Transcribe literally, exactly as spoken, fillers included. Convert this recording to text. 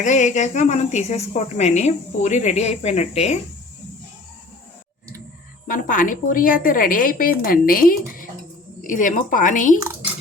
వేగాక మనం తీసేసుకోవటమేని, పూరి రెడీ అయిపోయినట్టే. మన పానీపూరి అయితే రెడీ అయిపోయిందండి. ఇదేమో పానీ.